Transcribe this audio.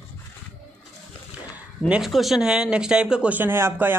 Next question है, next type का question है आपका।